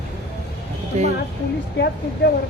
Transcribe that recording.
ते मग आज पोलीस त्याच मुद्द्यावर.